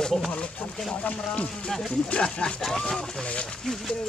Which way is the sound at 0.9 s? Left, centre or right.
Left.